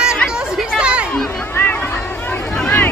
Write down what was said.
Marcos resign!